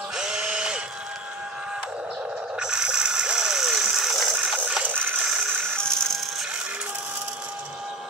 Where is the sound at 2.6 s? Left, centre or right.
Centre.